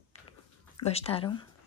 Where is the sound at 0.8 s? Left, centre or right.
Centre.